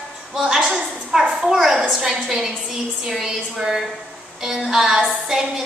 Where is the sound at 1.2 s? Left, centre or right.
Right.